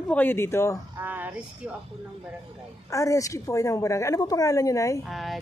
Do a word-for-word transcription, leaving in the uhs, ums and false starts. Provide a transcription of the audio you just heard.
Po kayo dito? Ah, rescue ako ng barangay. Ah, rescue po kayo ng barangay. Ano po pangalan niyo, Nay? Ah,